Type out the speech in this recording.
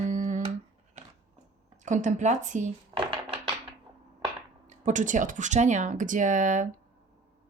Kontemplacji, poczucie odpuszczenia, gdzie